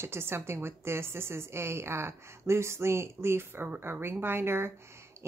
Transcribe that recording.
It to something with this. This is a loose leaf a ring binder.